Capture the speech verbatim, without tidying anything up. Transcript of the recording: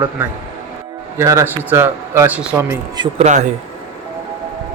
नाही. या राशीचा राशीस्वामी शुक्र आहे.